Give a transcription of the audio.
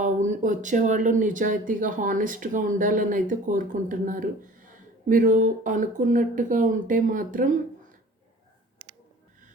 వచ్చేవాళ్ళు నిజాయితీగా, హానెస్ట్గా ఉండాలని అయితే కోరుకుంటున్నారు. మీరు అనుకున్నట్టుగా ఉంటే మాత్రం.